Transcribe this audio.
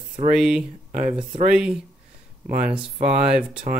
3 over 3 minus 5 times.